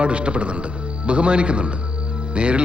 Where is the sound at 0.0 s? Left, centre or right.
Right.